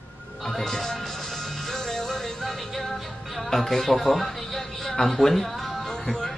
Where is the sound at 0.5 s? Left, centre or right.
Centre.